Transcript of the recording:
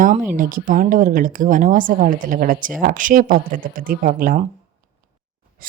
நாம் இன்னைக்கு பாண்டவர்களுக்கு வனவாச காலத்தில் கிடச்ச அக்ஷய பாத்திரத்தை பற்றி பார்க்கலாம்.